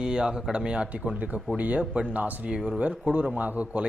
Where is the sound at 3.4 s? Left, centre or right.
Right.